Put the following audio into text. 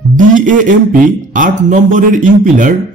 DAMP 8 নম্বরের ইউপিলার।